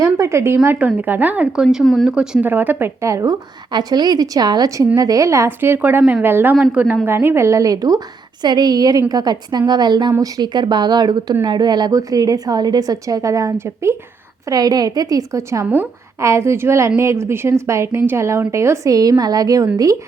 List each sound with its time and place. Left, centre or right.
0.0 s speech: right
0.8 s a woman's voice: right
1.6 s speech: centre
2.0 s speech: centre
2.4 s a woman's voice: right
3.0 s speech: right
3.2 s a woman's voice: right
4.9 s a woman's voice: right
5.5 s a woman's voice: right
10.1 s speech: right
11.9 s a woman's voice: right
14.5 s a woman's voice: right
18.9 s a woman's voice: right